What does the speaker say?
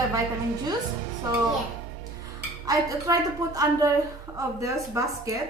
Vitamin juice. So I try to put under of this basket.